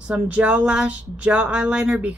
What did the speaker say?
Some gel lash, gel eyeliner.